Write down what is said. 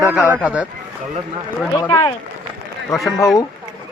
खातात. रोशन भाऊ.